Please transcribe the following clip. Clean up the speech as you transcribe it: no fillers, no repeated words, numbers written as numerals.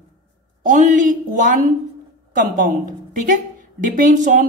Only one compound, ठीक है, depends on.